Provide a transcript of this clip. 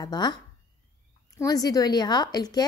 بعضاه، ونزيدوا عليها الكاس.